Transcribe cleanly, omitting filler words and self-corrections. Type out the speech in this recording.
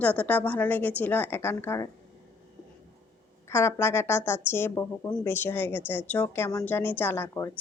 যতটা ভালো লেগেছিল এখানকার খারাপ লাগাটা তার চেয়ে বহুগুণ বেশি হয়ে গেছে। চোখ কেমন জানি জ্বালা করছে।